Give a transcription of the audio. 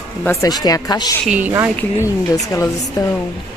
Bastante, tem a caixinha. Ai, que lindas que elas estão.